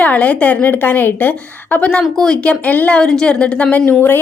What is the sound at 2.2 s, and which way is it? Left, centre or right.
Speech, centre.